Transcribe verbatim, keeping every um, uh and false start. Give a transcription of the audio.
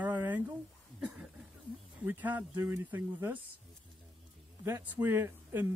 Angle. We can't do anything with this. That's where in